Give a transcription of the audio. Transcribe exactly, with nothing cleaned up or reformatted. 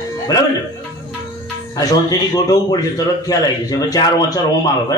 બરાબર ને? આ શાંતિથી ગોઠવવું પડશે, તરત ખ્યાલ આવી જશે. હવે ચાર વાંચર ઓમ આવે, બરાબર?